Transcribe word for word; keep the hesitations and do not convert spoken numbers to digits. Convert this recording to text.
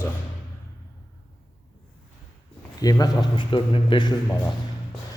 Qiymət altmış dörd min beş yüz manat.